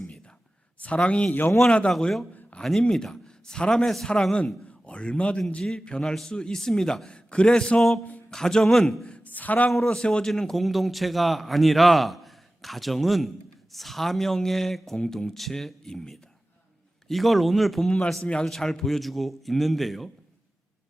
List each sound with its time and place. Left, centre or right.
0.8 s speech: left
2.6 s a man's voice: centre
4.9 s a man's voice: left; by 9.0 s centre
9.2 s speech: left
9.6 s a man's voice: centre
10.6 s a man's voice: centre
17.8 s a man's voice: centre